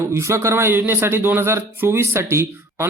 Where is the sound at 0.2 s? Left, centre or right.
Right.